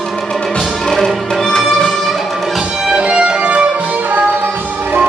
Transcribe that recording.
(no speech)